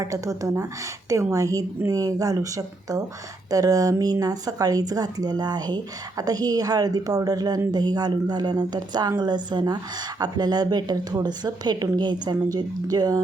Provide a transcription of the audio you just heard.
वाटत होतो ना तेव्हाही घालू शकतो. तर मी ना सकाळीच घातलेलं आहे. आता ही हळदी पावडरला आणि दही घालून झाल्यानंतर चांगलंसं ना आपल्याला बेटर थोडंसं फेटून घ्यायचं आहे, म्हणजे.